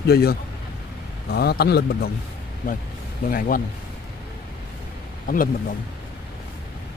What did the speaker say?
Vô chưa? Đó, Tánh Linh Bình Thuận. Đây, đơn hàng của anh. Tánh Linh Bình Thuận.